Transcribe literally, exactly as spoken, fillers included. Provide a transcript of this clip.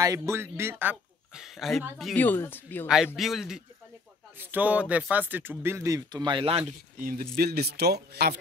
I build, build up. I build, Build, build. I build store the first to build it to my land in the build store. After.